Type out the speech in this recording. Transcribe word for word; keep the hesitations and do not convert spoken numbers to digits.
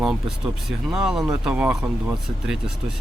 Лампы стоп-сигнала, но это Вахон двадцать три.